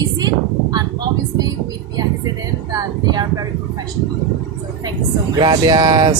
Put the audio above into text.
Visit, and obviously with Viajes Eden, that they are very professional. So thank you so much. Gracias.